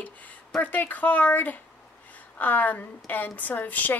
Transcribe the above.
Birthday card, and some of Shay.